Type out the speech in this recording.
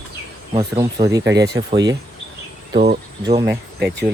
Mushroom શોધી કાઢ્યા છે ફોઈએ. તો જો મેં પેચ્યુલ.